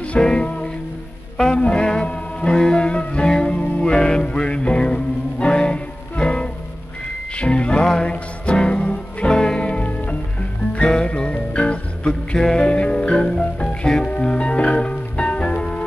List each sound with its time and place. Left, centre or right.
0.2 s music: centre
1.5 s music: centre
10.8 s music: centre